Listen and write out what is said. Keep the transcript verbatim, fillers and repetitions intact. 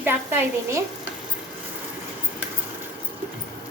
ಹಾಕ್ತಾ ಇದ್ದೀನಿ.